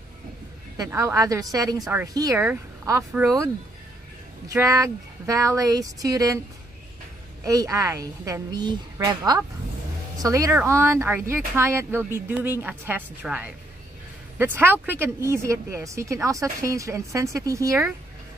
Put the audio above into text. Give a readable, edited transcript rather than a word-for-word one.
Then all other settings are here. Off-road, drag, valet, student, AI. Then we rev up. So later on, our dear client will be doing a test drive. That's how quick and easy it is. You can also change the intensity here.